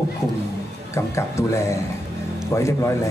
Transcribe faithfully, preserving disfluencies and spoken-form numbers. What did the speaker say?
บคุมกำกับดูแล ไว้เรียบร้อยแล้ว